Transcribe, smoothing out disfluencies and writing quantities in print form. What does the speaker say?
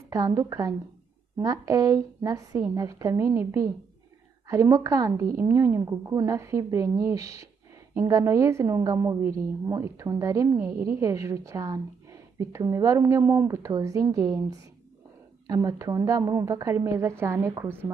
Zitandukanye nka A na C na vitamini B. Harimo kandi imyunyungugu na fibre nyinshi. Ingano y'izi ntungamubiri mu itunda rimwe iri hejuru cyane, bituma iba rumwe mu mbuto z'ingenzi. Amatunda murumva ko ari meza cyane ku buzima.